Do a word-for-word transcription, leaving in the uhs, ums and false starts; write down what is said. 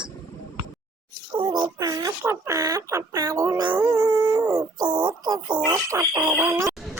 இதை பார்க்க பார்க்க பதுமை, சேர்க்க சேர்க்க புதுமை.